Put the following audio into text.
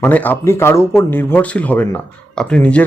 মানে আপনি কারো উপর নির্ভরশীল হবেন না, আপনি নিজের।